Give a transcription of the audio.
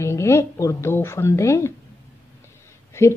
लेंगे और 2 फंदे, फिर।